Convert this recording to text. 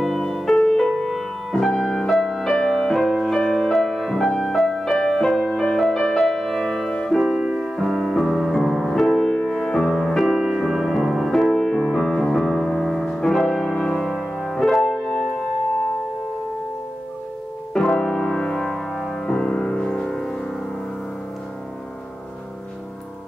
(no speech)